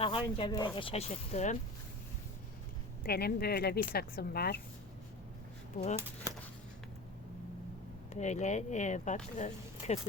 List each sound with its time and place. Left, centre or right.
0.0 s speech: left
3.1 s a woman's voice: left
5.7 s speech: left
8.1 s speech: left